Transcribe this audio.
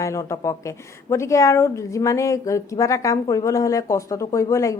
লওঁ টপককৈ। গতিকে আৰু যিমানেই কিবা এটা কাম কৰিবলৈ হ'লে কষ্টটো কৰিবই লাগিব।